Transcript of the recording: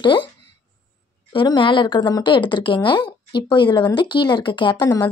வெறும் மேலே இருக்கிறத மட்டும் எடுத்திருக்கேங்க. இப்போ இதில் வந்து கீழே இருக்க கேப்பை அந்த மாதிரி.